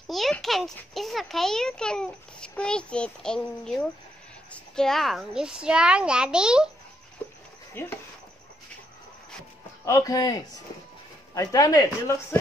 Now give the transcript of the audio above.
You can, it's okay, you can squeeze it and you strong. You strong, Daddy? Yeah. Okay. I done it. You look.